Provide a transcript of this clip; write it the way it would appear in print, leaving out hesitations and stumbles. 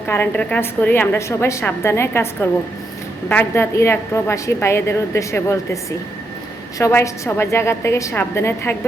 কারেন্টের কাজ করি, আমরা সবাই সাবধানে কাজ করব। বাগদাদ ইরাক প্রবাসী ভাইয়েদের উদ্দেশ্যে বলতেছি, সবাই সবার জায়গা থেকে সাবধানে থাকবে।